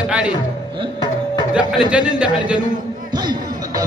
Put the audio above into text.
Ƙare da aljanin da aljanu.